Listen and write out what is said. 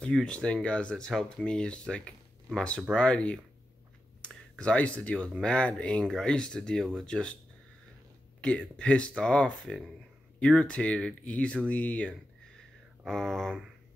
Huge thing, guys, that's helped me is like my sobriety, because I used to deal with mad anger. I used to deal with just getting pissed off and irritated easily, and